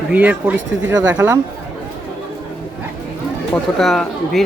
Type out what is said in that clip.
ভিড়ের পরিস্থিতিটা দেখালাম, কতটা ভিড়।